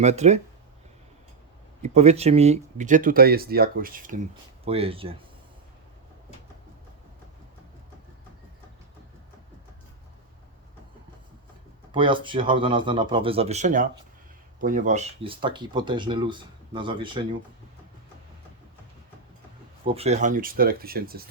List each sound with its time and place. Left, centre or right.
0.0 s speech: right
1.8 s speech: right
4.6 s speech: right
11.9 s speech: centre
19.8 s speech: right